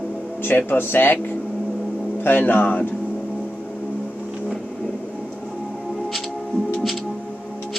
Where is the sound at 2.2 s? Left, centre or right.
Left.